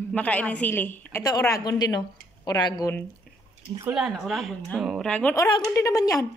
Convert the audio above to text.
Makain ng sili. Ito, oragon din, oh. Oragon. Bicolana, Oragon nga. Oh, oragon. Oragon din naman yan.